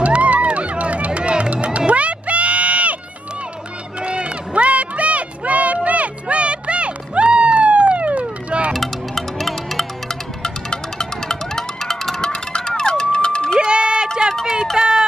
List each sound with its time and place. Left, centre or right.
0.0 s music: right
1.9 s bleat: right
4.0 s run: right
5.9 s music: right
8.7 s music: centre
10.4 s music: centre
12.2 s music: left
13.6 s a sound: right
14.4 s run: centre
14.8 s a sound: right